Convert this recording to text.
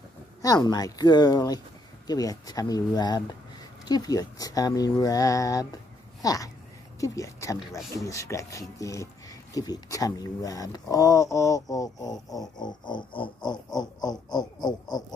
Oh, my girlie. Give you a tummy rub. Give you a tummy rub. Ha. Give you a tummy rub. Give you a scratchy there. Give you a tummy rub. Oh, oh, oh, oh, oh, oh, oh, oh, oh, oh, oh, oh, oh, oh.